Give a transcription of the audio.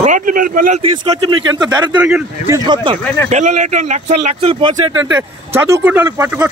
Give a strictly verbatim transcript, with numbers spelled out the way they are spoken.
రోడ్ల మీద పిల్లలు తీసుకొచ్చి మీకు ఎంత దరిద్రంగా తీసుకొస్తారు. పిల్లలు ఏంటంటే లక్షలు లక్షలు పోసేటంటే చదువుకున్న వాళ్ళకి పట్టుకో.